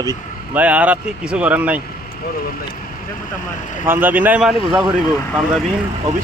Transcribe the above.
ভাই, আঁরাত্তি কিছু গরার নাই। পাঞ্জাবি নাই মানে বুঝা ফরিবো। পাঞ্জাবি অবশ্যই।